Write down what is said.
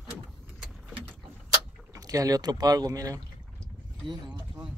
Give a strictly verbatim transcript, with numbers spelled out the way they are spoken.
Aquí salió otro pargo, miren.